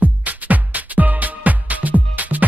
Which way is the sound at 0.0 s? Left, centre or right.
Right.